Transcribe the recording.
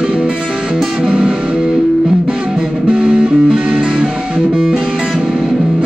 (no speech)